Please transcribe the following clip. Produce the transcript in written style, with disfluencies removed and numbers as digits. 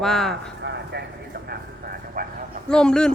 ว่า ร่มรื่น